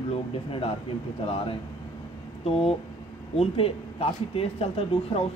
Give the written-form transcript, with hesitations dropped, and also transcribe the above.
लोग different RPM पे चला रहे हैं तो उन पे काफ़ी तेज़ चलता है। दूसरा।